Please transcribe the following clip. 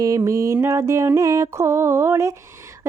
મીનળ દેવને ખોળે.